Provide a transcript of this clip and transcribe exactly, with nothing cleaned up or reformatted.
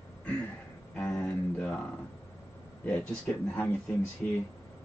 And uh, yeah, just getting the hang of things here.